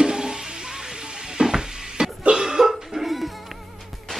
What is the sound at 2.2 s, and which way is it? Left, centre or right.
Cough, centre.